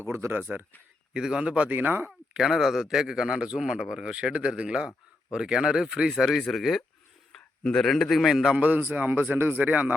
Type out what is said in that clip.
கொடுத்துட்றேன் சார். இதுக்கு வந்து பார்த்தீங்கன்னா கிணறு, அதை தேக்கு கண்ணாண்ட ஜூம் பண்ணுற பாருங்க, ஷெட்டு தெரியுதுங்களா? ஒரு கிணறு, ஃப்ரீ சர்வீஸ் இருக்குது. இந்த ரெண்டுத்துக்குமே, இந்த 50 சென்ட்டுக்கும் சரி, அந்த